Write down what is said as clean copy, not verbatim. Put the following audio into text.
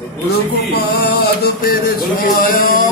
লোকপাদপের ছায়া।